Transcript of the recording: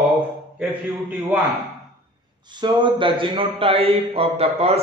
of FUT1. So the genotype of the